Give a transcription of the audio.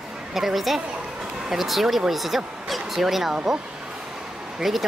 네, 그리고 이제 여기 디올이 보이시죠? 디올이 나오고 루이비통.